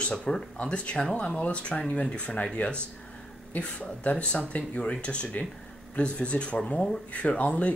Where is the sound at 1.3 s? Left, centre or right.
Left.